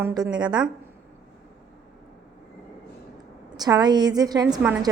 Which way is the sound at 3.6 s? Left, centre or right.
Centre.